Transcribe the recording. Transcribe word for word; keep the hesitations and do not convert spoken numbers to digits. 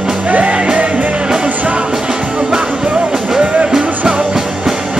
Yeah, yeah, yeah, I'm a song, a rock and roll, revolution.